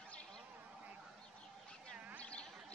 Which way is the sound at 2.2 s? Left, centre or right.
Left.